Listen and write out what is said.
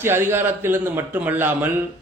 அதிகாரத்திலிருந்து மட்டுமல்லாமல்.